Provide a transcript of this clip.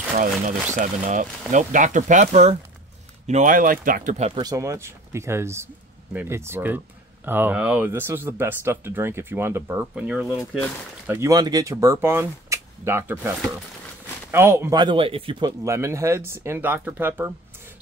Probably another 7-Up. Nope, Dr. Pepper. You know, I like Dr. Pepper so much. Because it's good. Maybe burp. Oh. No, this was the best stuff to drink if you wanted to burp when you were a little kid. Like, you wanted to get your burp on? Dr. Pepper. Oh, and by the way, if you put lemon heads in Dr. Pepper,